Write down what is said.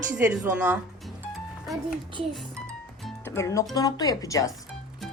Çizeriz ona. Hadi çiz. Böyle nokta nokta yapacağız.